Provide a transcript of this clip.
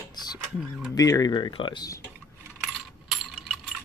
It's very, very close.